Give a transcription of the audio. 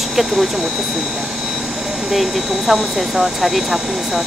쉽게 들어오지 못했습니다. 근데 이제 동사무소에서 자리 잡으면서.